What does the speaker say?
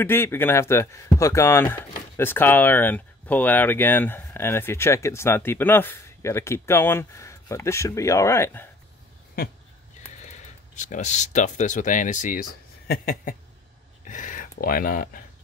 Deep, you're gonna have to hook on this collar and pull it out again. And if you check it, it's not deep enough, you gotta keep going. But this should be all right. Just gonna stuff this with antiseized. Why not?